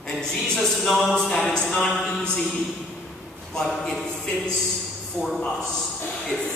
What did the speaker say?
And Jesus knows that it's not easy, but it fits for us. It